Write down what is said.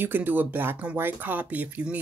You can do a black and white copy if you need.